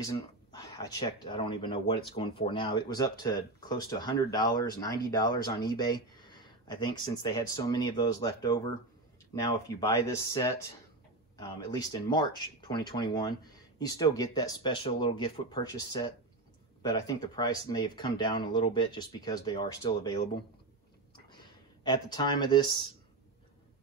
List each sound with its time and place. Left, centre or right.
0.0 s speech: centre
21.3 s speech: centre